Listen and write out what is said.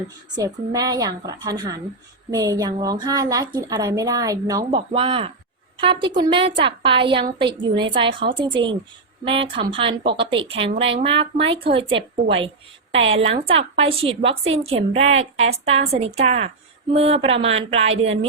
เสียคุณแม่อย่างกระทันหัน เมย์ยังร้องไห้และกินอะไรไม่ได้ น้องบอกว่า ภาพที่คุณแม่จากไปยังติดอยู่ในใจเขาจริงๆ แม่ขำพันธ์ปกติแข็งแรงมากไม่เคยเจ็บป่วย แต่หลังจากไปฉีดวัคซีนเข็มแรกแอสตราเซเนกาเมื่อประมาณปลายเดือน